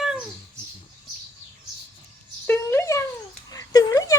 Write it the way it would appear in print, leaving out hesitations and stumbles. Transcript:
ตึงหรือยัง ตึงหรือยั